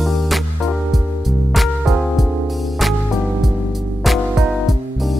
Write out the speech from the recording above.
(no speech)